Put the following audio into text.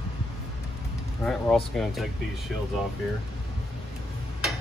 All right, we're also going to take these shields off here.